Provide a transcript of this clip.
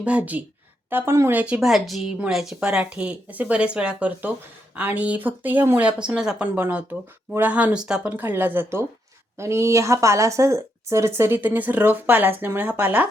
भाजी. तर आपण मुळ्याची भाजी, मुळ्याचे पराठे असे बरेच वेळा करतो आणि फक्त ह्या मुळ्यापासूनच आपण बनवतो. मुळा हा नुसता पण खाल्ला जातो आणि हा पाला असा चरचरीत आणि असं रफ पाला असल्यामुळे हा पाला.